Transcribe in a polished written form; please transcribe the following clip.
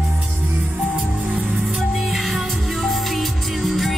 Funny how your feet in